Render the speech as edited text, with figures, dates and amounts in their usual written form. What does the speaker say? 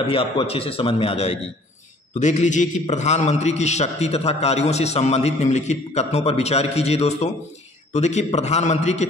भी आपको अच्छे से समझ में आ जाएगी। तो देख लीजिए कि प्रधानमंत्री की शक्ति तथा कार्यों से संबंधित निम्नलिखित कथनों पर विचार कीजिए दोस्तों। तो देखिए, प्रधानमंत्री के